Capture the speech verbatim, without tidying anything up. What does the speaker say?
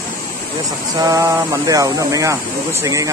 Ya saksa mande auna menga nugu sengenga.